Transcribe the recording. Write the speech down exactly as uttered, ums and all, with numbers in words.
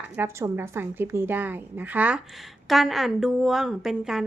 รับชมรับฟังคลิปนี้ได้นะคะ การอ่านดวงเป็นการ